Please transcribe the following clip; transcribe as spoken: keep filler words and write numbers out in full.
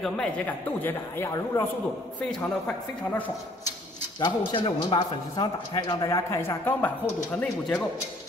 这个麦秸秆、豆秸秆，哎呀，入料速度非常的快，非常的爽。然后现在我们把粉碎仓打开，让大家看一下钢板厚度和内部结构。